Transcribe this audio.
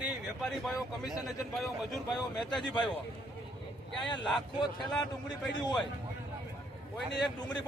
વેપારી ભાઈઓ, commission agent ભાઈઓ, મજૂર ભાઈઓ, મહેતાજી ભાઈઓ, કે અહીંયા લાખો થેલા ડુંગળી પડી હોય, કોઈની એક ડુંગળી.